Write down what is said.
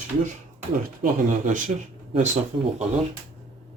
Evet, bakın arkadaşlar, mesafe bu kadar.